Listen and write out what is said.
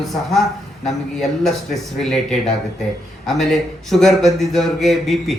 ಸಹ ನಮಗೆ ಎಲ್ಲ ಸ್ಟ್ರೆಸ್ ರಿಲೇಟೆಡ್ ಆಗುತ್ತೆ. ಆಮೇಲೆ ಶುಗರ್ ಬಂದಿದ್ದವ್ರಿಗೆ BP.